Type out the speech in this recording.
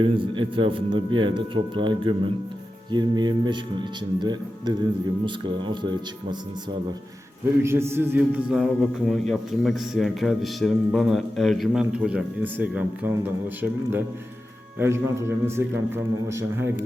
Evinizin etrafında bir yerde toprağa gömün. 20-25 gün içinde dediğiniz gibi muskaların ortaya çıkmasını sağlar. Ve ücretsiz yıldızname bakımı yaptırmak isteyen kardeşlerim bana Ercüment Hocam Instagram kanalından ulaşabilirler. Ercüment Hocam Instagram kanalına ulaşan herkese